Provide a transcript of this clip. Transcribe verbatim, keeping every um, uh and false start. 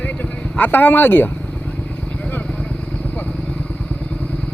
Atas ramai lagi ya?